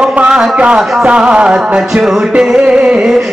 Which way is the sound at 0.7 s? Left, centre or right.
Centre.